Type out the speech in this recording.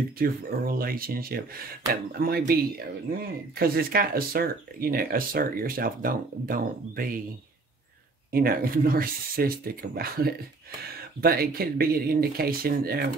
Addictive relationship. That might be because it's got assert, you know, assert yourself. Don't be, you know, narcissistic about it. But it could be an indication.